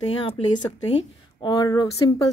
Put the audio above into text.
हैं, आप ले सकते हैं। और सिंपल।